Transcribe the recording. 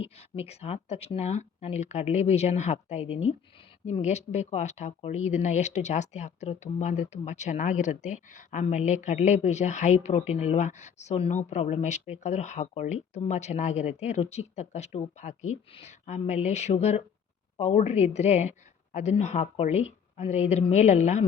Mix ಆದ ತಕ್ಷಣ ನಾನಿಲ್ಲಿ ಕಡಲೆ ಬೀಜನ ಹಾಕ್ತಾಯಿದ್ದೀನಿ. ನಿಮ್ಗೆ ಎಷ್ಟು ಬೇಕೋ ಅಷ್ಟು ಹಾಕ್ಕೊಳ್ಳಿ. ಇದನ್ನು ಎಷ್ಟು ಜಾಸ್ತಿ ಹಾಕ್ತಿರೋ ತುಂಬ ಅಂದರೆ ತುಂಬ ಚೆನ್ನಾಗಿರುತ್ತೆ. ಆಮೇಲೆ ಕಡಲೆ ಬೀಜ ಹೈ ಪ್ರೋಟೀನ್ ಅಲ್ವಾ, so no problem, ಎಷ್ಟು ಬೇಕಾದರೂ ಹಾಕ್ಕೊಳ್ಳಿ, ತುಂಬ ಚೆನ್ನಾಗಿರುತ್ತೆ. ರುಚಿಗೆ ತಕ್ಕಷ್ಟು ಉಪ್ಪು ಹಾಕಿ. ಆಮೇಲೆ ಶುಗರ್ ಪೌಡ್ರ್ ಇದ್ದರೆ ಅದನ್ನು ಹಾಕ್ಕೊಳ್ಳಿ. ಅಂದರೆ ಇದ್ರ ಮೇಲೆಲ್ಲ.